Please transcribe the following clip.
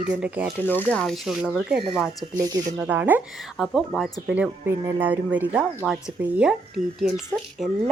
വീഡിയോന്റെ catalogue ആവശ്യമുള്ളവർക്ക് എന്റെ വാട്സപ്പിലേക്ക് ഇടുന്നതാണ്. അപ്പോൾ വാട്സപ്പിൽ പിന്നെ എല്ലാവരും വരിക, വാട്സപ്പ് ചെയ്യുക, ഡീറ്റെയിൽസ് എല്ലാം.